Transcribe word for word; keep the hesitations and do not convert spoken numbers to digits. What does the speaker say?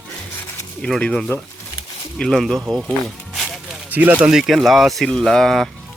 ಇಲ್ಲಿ ನೋಡಿ, ಇದೊಂದು, ಇಲ್ಲೊಂದು. ಓಹೋ, ಚೀಲ ತಂದಿಕ್ಕೇನು ಲಾಸ್ ಇಲ್ಲ.